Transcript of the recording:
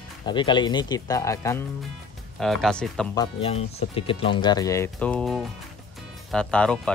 Tapi kali ini kita akan kasih tempat yang sedikit longgar, yaitu kita taruh.